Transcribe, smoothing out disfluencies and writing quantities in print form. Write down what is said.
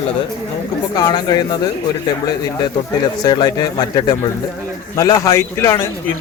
ഉള്ളത് നമുക്കിപ്പോൾ കാണാൻ കഴിയുന്നത് ഒരു ടെമ്പിൾ, ഇതിന്റെ തൊട്ട് ലെഫ്റ്റ് സൈഡിലായിട്ട് മറ്റേ ടെമ്പിൾ ഉണ്ട്. നല്ല ഹൈറ്റിലാണ് ഈ.